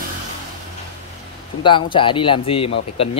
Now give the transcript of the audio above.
Chúng ta cũng chả đi làm gì mà phải cần.